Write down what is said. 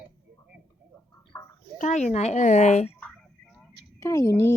ก้าอยู่ไหนเอ่ย ก้าอยู่นี่